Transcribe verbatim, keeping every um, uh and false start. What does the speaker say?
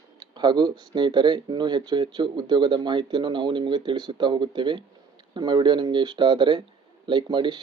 ಹಾಗೂ ಸ್ನೇಹಿತರೆ, ಇನ್ನೂ ಹೆಚ್ಚು ಹೆಚ್ಚು ಉದ್ಯೋಗದ ಮಾಹಿತಿಯನ್ನು ನಾವು ನಿಮಗೆ ತಿಳಿಸುತ್ತಾ ಹೋಗುತ್ತೇವೆ. ನಮ್ಮ ವಿಡಿಯೋ ನಿಮಗೆ ಇಷ್ಟ ಆದರೆ ಲೈಕ್ ಮಾಡಿ.